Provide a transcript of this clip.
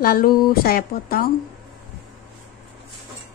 Lalu saya potong.